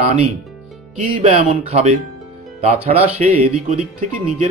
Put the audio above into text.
প্রাণী, কি বা এমন খাবে? তাছাড়া সে এদিক ওদিক থেকে নিজের